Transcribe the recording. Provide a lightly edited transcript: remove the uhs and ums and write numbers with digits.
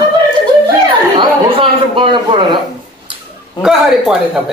खुर्सानी त परेर। कसरी परे तपाईँ?